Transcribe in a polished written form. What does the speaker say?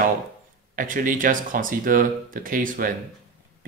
Actually just consider the case when